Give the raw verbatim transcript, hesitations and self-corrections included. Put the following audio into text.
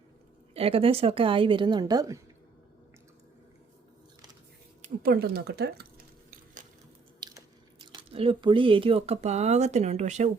ഏകദേശമൊക്കെ ആയി വരുന്നുണ്ട്. ഉപ്പുണ്ടെന്ന് നോക്കട്ടെ. നല്ല പുളി എരിവൊക്കെ പാകത്തിനുണ്ട്. പക്ഷേ.